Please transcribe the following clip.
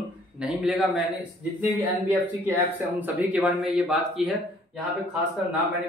नहीं मिलेगा। मैंने जितने भी NBFC के ऐप्स हैं उन सभी के बारे में ये बात की है। यहाँ पे खासकर नाम मैंने